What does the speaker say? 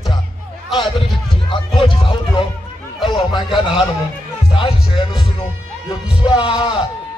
A yɛbɛde tete coaches ahodoɔ ɛwɔ ɔman Ghana hanom. Saa nhyehyɛeɛ no so no, yɛgu so ara.